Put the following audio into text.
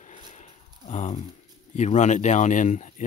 You'd run it down in.